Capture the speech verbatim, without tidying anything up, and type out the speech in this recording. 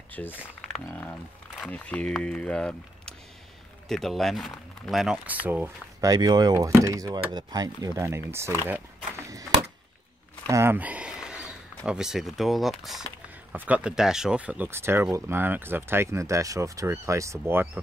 Um, if you um, did the Lan Lanox or baby oil or diesel over the paint, you don't even see that. Um, obviously the door locks. I've got the dash off. It looks terrible at the moment because I've taken the dash off to replace the wiper.